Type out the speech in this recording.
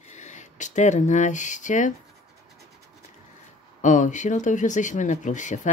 14, 8, no to już jesteśmy na plusie.